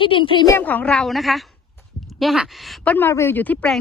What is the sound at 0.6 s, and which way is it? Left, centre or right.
Speech, left.